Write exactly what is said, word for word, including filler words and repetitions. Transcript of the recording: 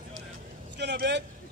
Let's go now, babe.